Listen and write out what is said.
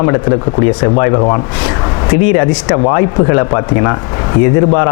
இடத்துல இருக்கக்கூடிய செவ்வாய் பகவான் திடீர் அதிர்ஷ்ட வாய்ப்புகளை பார்த்தீங்கன்னா எதிர்பாராத.